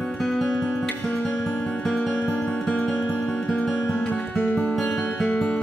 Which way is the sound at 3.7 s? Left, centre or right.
Centre.